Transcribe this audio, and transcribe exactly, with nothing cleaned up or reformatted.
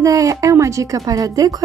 Ideia é uma dica para decorar.